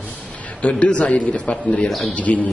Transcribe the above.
2 ans yéen ngi def partenariat ak jigéen ñi.